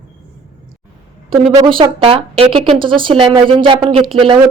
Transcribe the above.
तुम्ही बघू शकता, 1-1 इंचाचं शिलाई मार्जिन जे आपण घेतलेलं होतं.